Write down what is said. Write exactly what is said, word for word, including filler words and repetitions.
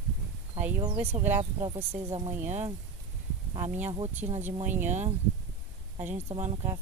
Aí eu vou ver se eu gravo pra vocês amanhã a minha rotina de manhã, a gente tomando café.